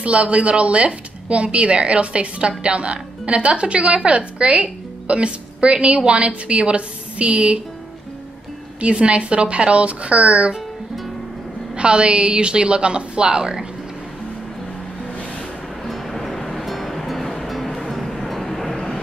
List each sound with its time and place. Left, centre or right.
0.0 s speech: right
8.8 s speech: right
11.7 s speech: right
15.8 s music: centre